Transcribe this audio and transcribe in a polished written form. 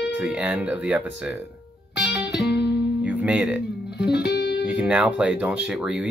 To the end of the episode. You've made it. You can now play Don't Shit Where You